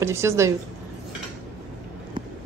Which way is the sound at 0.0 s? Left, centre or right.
Centre.